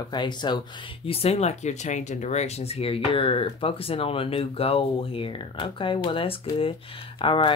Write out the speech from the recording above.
Okay, so you seem like you're changing directions here. You're focusing on a new goal here. Okay, well, that's good. All right.